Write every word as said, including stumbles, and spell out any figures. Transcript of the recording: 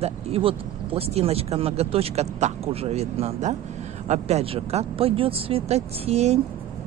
Да, и вот пластиночка ноготочка так уже видна, да? Опять же, как пойдет светотень.